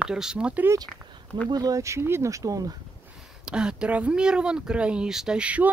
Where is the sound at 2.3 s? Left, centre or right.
Right.